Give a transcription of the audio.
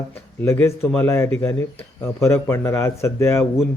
लगेच तुम्हाला या ठिकाणी फरक पडणार. आज सध्या ऊन.